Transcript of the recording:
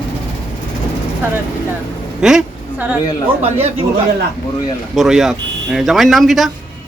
হ্যাঁ, বড়ইয়াত। জামাইর নাম কিতা?